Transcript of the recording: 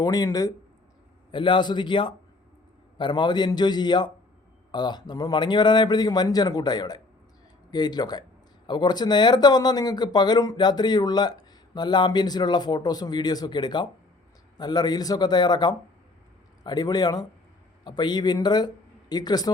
തോണിയുണ്ട്. എല്ലാം ആസ്വദിക്കുക, പരമാവധി എൻജോയ് ചെയ്യുക. അതാ നമ്മൾ മടങ്ങി വരാനായപ്പോഴത്തേക്കും വൻ ജനക്കൂട്ടായി അവിടെ ഗേറ്റിലൊക്കെ. അപ്പോൾ കുറച്ച് നേരത്തെ വന്നാൽ നിങ്ങൾക്ക് പകലും രാത്രിയിലുള്ള നല്ല ആംബിയൻസിലുള്ള ഫോട്ടോസും വീഡിയോസും ഒക്കെ എടുക്കാം, നല്ല റീൽസൊക്കെ തയ്യാറാക്കാം. അടിപൊളിയാണ്. അപ്പോൾ ഈ വിന്റർ, ഈ ക്രിസ്മസ്.